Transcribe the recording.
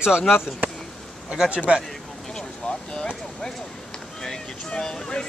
So nothing. I got your back. Make sure it's locked up. Okay, get your wallet.